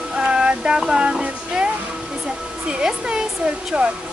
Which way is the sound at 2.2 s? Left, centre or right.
Centre.